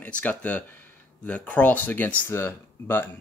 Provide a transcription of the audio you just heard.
It's got the cross against the button.